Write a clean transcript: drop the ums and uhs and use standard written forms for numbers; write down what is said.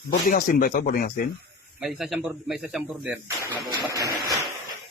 Boarding house din ba ito? Boarding house din? May isa siyang border. Pinabukas na niya.